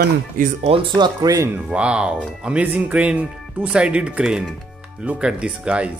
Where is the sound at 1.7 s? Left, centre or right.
Centre.